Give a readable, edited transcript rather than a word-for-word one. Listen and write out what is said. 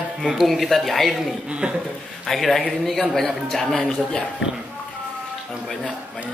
Mumpung kita di air nih. Akhir-akhir ini kan banyak bencana ini Ustaz ya. Banyak.